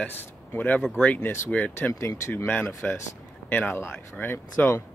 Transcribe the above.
Whatever greatness we're attempting to manifest in our life, right? So